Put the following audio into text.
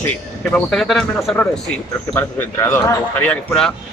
Sí. ¿Que me gustaría tener menos errores? Sí, pero es que para eso soy entrenador. Me gustaría que fuera